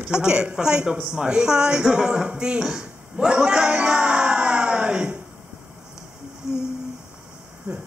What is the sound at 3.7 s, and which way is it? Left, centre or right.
Music, right.